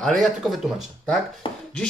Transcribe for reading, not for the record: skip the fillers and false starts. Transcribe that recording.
Ale ja tylko wytłumaczę, tak? Dziś.